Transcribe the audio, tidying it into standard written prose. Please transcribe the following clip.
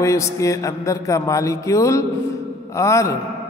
उसके अंदर का मॉलिक्यूल और।